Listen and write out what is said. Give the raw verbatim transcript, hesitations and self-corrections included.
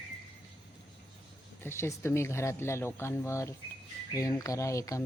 तसेच तुम्ही घरातल्या लोकांवर प्रेम करा. एका.